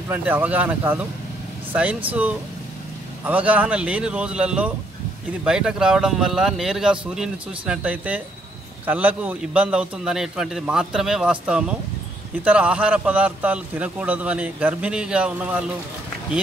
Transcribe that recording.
అవగాహన కాదు. సైన్సు అవగాహన లేని రోజులలో ఇది బయటకు రావడం వల్ల నేరుగా సూర్యుని చూసినట్టయితే కళ్ళకు ఇబ్బంది అవుతుందనేటువంటిది మాత్రమే వాస్తవము. ఇతర ఆహార పదార్థాలు తినకూడదు అని గర్భిణీగా ఉన్నవాళ్ళు.